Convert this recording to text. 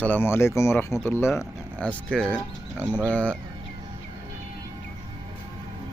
আসসালামু আলাইকুম রহমতুল্লাহ। আজকে আমরা